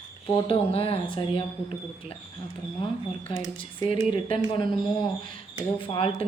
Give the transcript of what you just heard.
போட்டவங்க சரியாக போட்டு கொடுக்கல. அப்புறமா ஒர்க் ஆகிடுச்சி. சரி ரிட்டன் பண்ணணுமோ ஏதோ ஃபால்ட்டு.